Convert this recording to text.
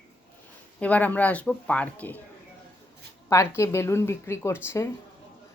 এবার আমরা আসবো পার্কে। পার্কে বেলুন বিক্রি করছে।